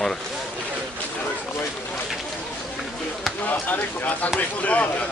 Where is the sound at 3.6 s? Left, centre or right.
Left.